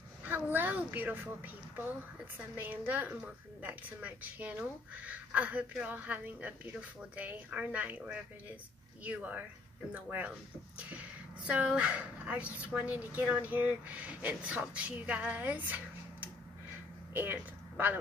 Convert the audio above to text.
Hello, beautiful people. It's Amanda, and welcome back to my channel. I hope you're all having a beautiful day or night, wherever it is you are in the world. So, I just wanted to get on here and talk to you guys. And by the